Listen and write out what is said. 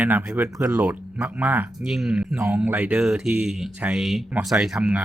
นะนำให้เพื่อนๆโหลดมาก ๆ ยิ่งน้องไรเดอร์ที่ใช้มอเตอร์ไซค์ทำงาน